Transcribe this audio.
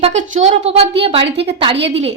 দীপাকে চোর অপবাদ দিয়ে বাড়ি থেকে তাড়িয়ে দিলে।